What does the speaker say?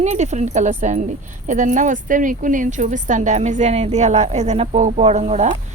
Different colours అండి. ఏదన్నా వస్తే మీకు నేను చూపిస్తాను డ్యామేజ్ అనేది, అలా ఏదైనా పోకపోవడం కూడా.